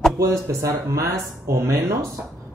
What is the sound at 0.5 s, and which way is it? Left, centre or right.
Speech, right.